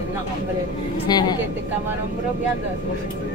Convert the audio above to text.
No, hombre, que este camarón bromeando.